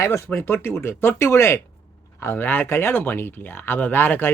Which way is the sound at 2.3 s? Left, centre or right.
Left.